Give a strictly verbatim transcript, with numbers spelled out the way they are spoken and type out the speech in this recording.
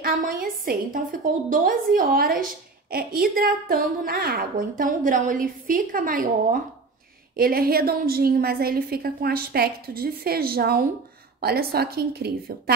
Amanhecer. Então, ficou doze horas é, hidratando na água. Então, o grão ele fica maior, ele é redondinho, mas aí ele fica com aspecto de feijão. Olha só que incrível, tá?